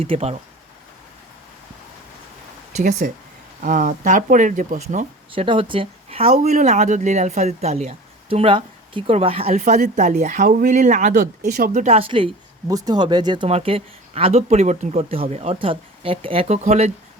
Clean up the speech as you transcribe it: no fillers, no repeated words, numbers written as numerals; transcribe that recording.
দিতে পারো, ঠিক আছে। তারপরের যে প্রশ্ন সেটা হচ্ছে হাউইলুল আদদ লিল আলফাজিদ তালিয়া। তোমরা কি করবা, আলফাজিদ তালিয়া, হাউইলিল আদদ এই শব্দটা আসলেই বুঝতে হবে যে তোমাকে আদদ পরিবর্তন করতে হবে, অর্থাৎ একক হলে